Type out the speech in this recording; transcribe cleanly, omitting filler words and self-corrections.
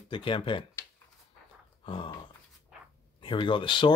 The campaign. Here we go. The sword.